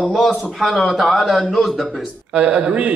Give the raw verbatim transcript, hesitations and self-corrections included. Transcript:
Allah subhanahu wa ta'ala knows the best. I agree.